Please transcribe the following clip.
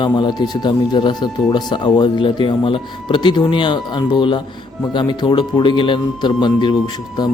आम्हाला. त्याच्यात आम्ही जरासा थोडासा आवाज दिला, ते आम्हाला प्रतिध्वनी अनुभवला. मग आम्ही थोडं पुढे गेल्यानंतर मंदिर बघू शकता.